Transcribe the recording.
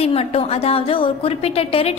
மட்டும், அதாவது ஒரு குறிப்பிட்ட டெரிட்டரி.